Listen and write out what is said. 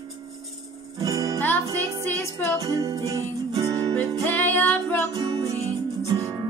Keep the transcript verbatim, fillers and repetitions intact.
I'll fix these broken things, repair your broken wings.